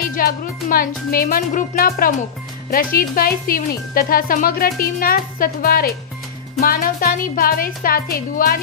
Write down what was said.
જાગૃત મંચ મેમન ગ્રુપના પ્રમુખ રશીદભાઈ સિવણી તથા સમગ્ર ટીમના સથવારે માનવતાની ભાવે સાથે દુઆની.